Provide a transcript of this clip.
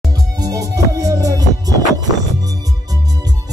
Octavia Ramírez.